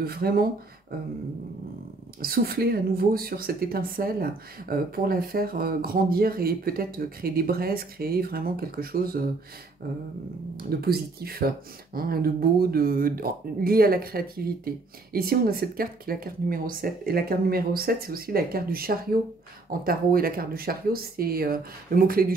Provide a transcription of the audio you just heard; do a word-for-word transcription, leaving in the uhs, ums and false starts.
Vraiment euh, souffler à nouveau sur cette étincelle euh, pour la faire euh, grandir et peut-être créer des braises, créer vraiment quelque chose euh, de positif, hein, de beau, de, de, lié à la créativité. Et ici, on a cette carte qui est la carte numéro sept. Et la carte numéro sept, c'est aussi la carte du chariot en tarot. Et la carte du chariot, c'est euh, le mot-clé du